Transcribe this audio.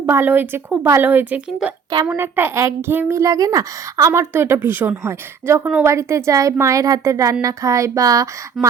ভালো হয়েছে, খুব ভালো হয়েছে, কিন্তু কেমন একটা একঘেয়েমি লাগে না? আমার তো এটা ভীষণ হয় যখন ও বাড়িতে যাই, মায়ের হাতের রান্না খাই বা।